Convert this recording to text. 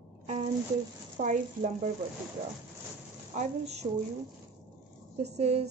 And 5 lumbar vertebra. I will show you. This is